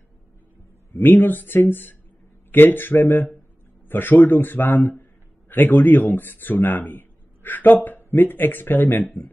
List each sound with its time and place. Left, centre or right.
0.9 s speech: left